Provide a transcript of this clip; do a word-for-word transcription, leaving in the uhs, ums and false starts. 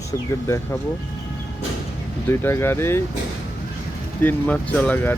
দর্শকদের দেখাবো। দুইটা গাড়ি তিন মাস চলা গাড়ি।